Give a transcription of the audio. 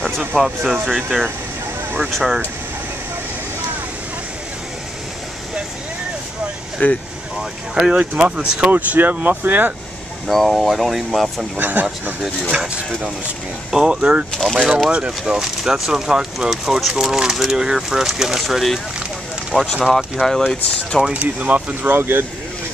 That's what Pop says right there. Works hard. Hey, how do you like the muffins, Coach? Do you have a muffin yet? No, I don't eat muffins when I'm watching a video. I'll spit on the screen. Oh, there. You know what? Chip, though. That's what I'm talking about. Coach going over video here for us, getting us ready. Watching the hockey highlights. Tony's eating the muffins. We're all good.